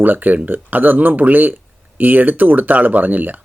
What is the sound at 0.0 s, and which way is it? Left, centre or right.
Speech, right.